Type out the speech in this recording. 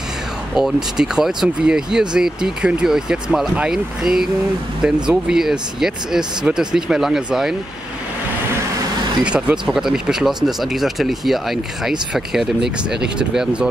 Und die Kreuzung, wie ihr hier seht, die könnt ihr euch jetzt mal einprägen, denn so wie es jetzt ist, wird es nicht mehr lange sein. Die Stadt Würzburg hat nämlich beschlossen, dass an dieser Stelle hier ein Kreisverkehr demnächst errichtet werden soll.